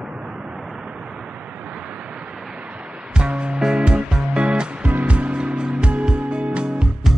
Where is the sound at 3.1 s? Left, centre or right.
Right.